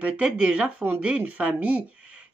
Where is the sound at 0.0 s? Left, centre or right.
Right.